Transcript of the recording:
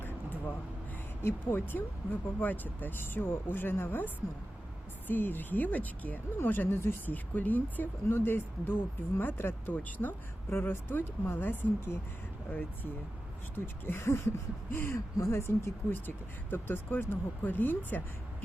Два. І потім ви побачите, що уже на весну з цієї ж гілочки, ну, може, не з усіх колінців, ну десь до півметра точно проростуть малесенькі ці штучки, малесенькі кущики. Тобто з кожного колінця.